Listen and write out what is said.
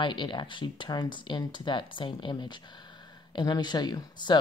It actually turns into that same image. And let me show you. So